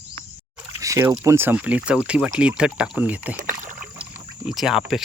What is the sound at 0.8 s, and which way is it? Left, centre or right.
Speech, centre.